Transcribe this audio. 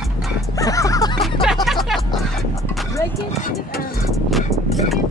Ricketts, is it?